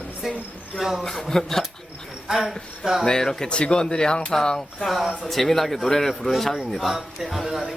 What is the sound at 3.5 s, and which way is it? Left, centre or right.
Speech, left.